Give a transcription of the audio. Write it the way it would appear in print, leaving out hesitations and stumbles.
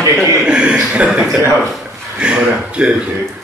Και εκεί. Ωραία. Και εκεί.